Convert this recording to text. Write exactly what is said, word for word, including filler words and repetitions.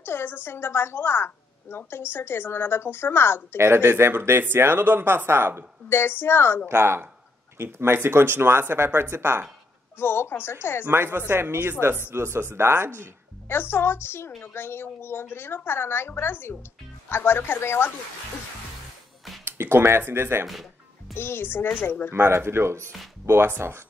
Certeza se ainda vai rolar. Não tenho certeza, não é nada confirmado. Tem Era dezembro desse ano ou do ano passado? Desse ano. Tá. Mas se continuar, você vai participar? Vou, com certeza. Mas você é Miss da, da sua cidade? Eu sou teen, eu ganhei o Londrina, o Paraná e o Brasil. Agora eu quero ganhar o adulto. E começa em dezembro? Isso, em dezembro. Maravilhoso. Boa sorte.